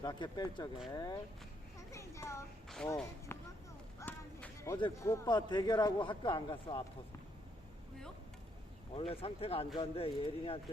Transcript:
라켓 뺄 적에. 선생님, 제가 어제 중학교 오빠랑 대결. 어제 그 오빠 대결하고 학교 안 갔어, 아파서. 왜요? 원래 상태가 안 좋았는데 예린이한테.